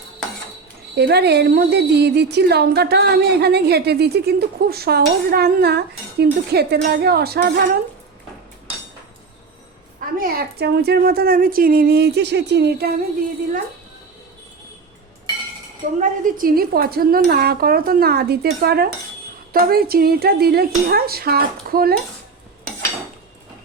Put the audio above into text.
এবার এর মধ্যে দিয়ে দিচ্ছি লঙ্কাটাও আমি এখানে ঘেটে দিচ্ছি, কিন্তু খুব সহজ রান্না, কিন্তু খেতে লাগে অসাধারণ। আমি 1 চামচের মতন আমি চিনি নিয়েছি, সেই চিনিটা আমি দিয়ে দিলাম। তোমরা যদি চিনি পছন্দ না করো তো না দিতে পারো, তবে চিনিটা দিলে কি হয়, স্বাদ খোলে।